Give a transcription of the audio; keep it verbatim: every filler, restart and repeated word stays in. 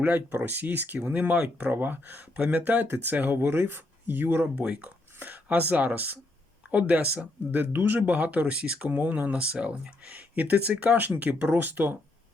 По-російськи, вони мають права. Пам'ятаєте, це говорив Юра Бойко. А зараз Одеса, де дуже багато російськомовного населення. І ТЦКшники просто.